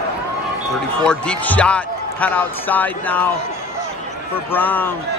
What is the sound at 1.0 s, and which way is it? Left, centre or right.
Speech, centre.